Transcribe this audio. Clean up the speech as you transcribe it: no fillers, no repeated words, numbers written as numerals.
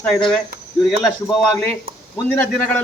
ಇದ್ದಾವೆ. ಇವರಿಗೆಲ್ಲ ಶುಭವಾಗಲಿ ಮುಂದಿನ ದಿನಗಳಲ್ಲಿ.